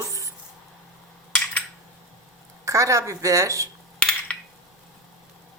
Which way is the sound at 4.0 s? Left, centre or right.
Centre.